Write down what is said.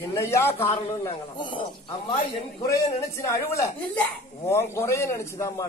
என்னையா காரணம்னாங்களாம். அம்மா என் குறைய நினைச்சு நான் அழுவல, இல்ல உன் குறைய நினைச்சுதாம்மா.